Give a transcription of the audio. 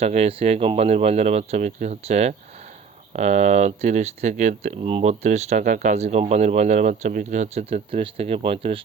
টাকা। এসিআই কোম্পানির ব্রয়লারের বাচ্চা বিক্রি হচ্ছে 30 থেকে 32 টাকা। কাজী কোম্পানির ব্রয়লারের বাচ্চা বিক্রি হচ্ছে 33 থেকে 35।